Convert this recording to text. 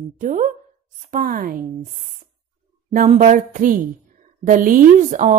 Into spines. Number 3. The leaves